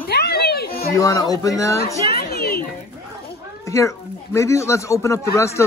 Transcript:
You want to open that? Here, maybe let's open up the rest of